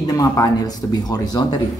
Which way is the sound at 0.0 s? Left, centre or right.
Centre.